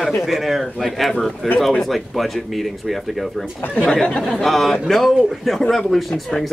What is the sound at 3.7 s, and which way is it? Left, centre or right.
Speech, centre.